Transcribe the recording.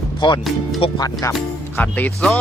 ผ่อน6,000ครับ คันที่